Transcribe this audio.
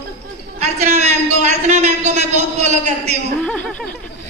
अर्चना ma'am को मैं बहुत फॉलो करती हूँ।